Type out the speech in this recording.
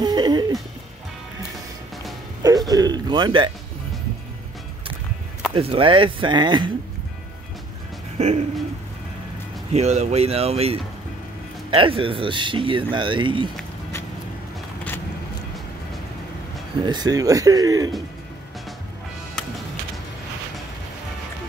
Going back. This last time. He was waiting on me. That's just a she, is not a he. Let's see what.